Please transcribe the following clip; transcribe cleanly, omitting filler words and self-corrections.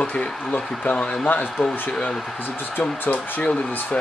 Lucky, lucky penalty, and that is bullshit really, because he just jumped up, shielded his face.